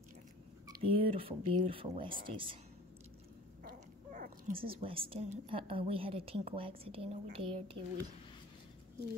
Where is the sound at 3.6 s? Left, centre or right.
Right.